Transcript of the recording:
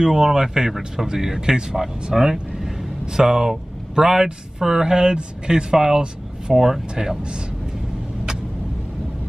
One of my favorites of the year, Casefiles, all right? So, brides for heads, case files for tails.